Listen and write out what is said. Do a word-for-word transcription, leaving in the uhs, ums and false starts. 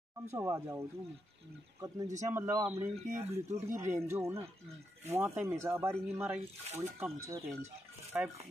कम से आवाज आओ जो कतने जैसे मतलब हमने की ब्लूटूथ की रेंज हो ना वहाँ तक में अबारी की मारा की थोड़ी कम से रेंज फाइव।